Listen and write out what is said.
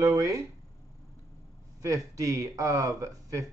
Louis, 50 of 50.